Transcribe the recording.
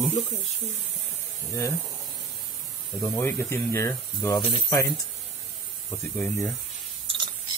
Look at you. Yeah. I don't know how it get in there. Don't have any pint, but it go in there.